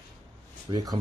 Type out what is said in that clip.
Willkommen.